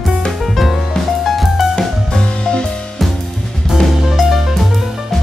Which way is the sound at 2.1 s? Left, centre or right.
Left.